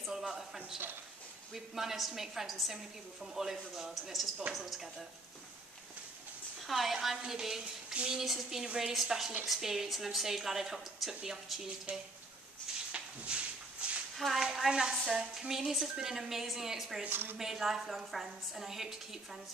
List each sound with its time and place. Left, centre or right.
0.1 s a sound: centre
1.5 s a woman's voice: centre
6.7 s a woman's voice: centre
7.9 s speech: centre
8.2 s a woman's voice: centre
11.9 s speech: right
12.9 s walk: right
14.1 s a woman's voice: centre
17.1 s a woman's voice: right
17.4 s a woman's voice: centre